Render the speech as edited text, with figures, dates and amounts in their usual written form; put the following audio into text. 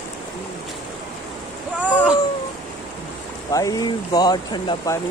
भाई बहुत ठंडा पानी।